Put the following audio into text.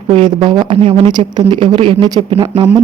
పోయేది బావా అని అవని చెప్తుంది. ఎవరు ఎన్ని చెప్పినా నమ్మను.